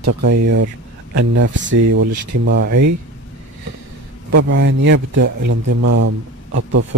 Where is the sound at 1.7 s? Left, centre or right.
Right.